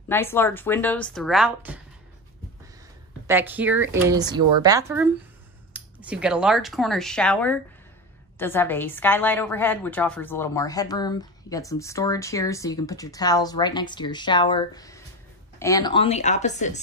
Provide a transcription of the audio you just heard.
Nice large windows throughout. Back here is your bathroom. So you've got a large corner shower. Does have a skylight overhead, which offers a little more headroom. You got some storage here so you can put your towels right next to your shower. And on the opposite